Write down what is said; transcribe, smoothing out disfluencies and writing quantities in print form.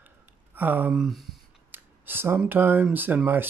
Sometimes in my